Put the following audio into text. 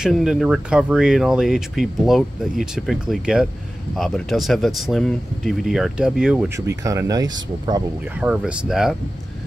Into recovery and all the HP bloat that you typically get, but it does have that slim DVD-RW, which will be kind of nice. We'll probably harvest that.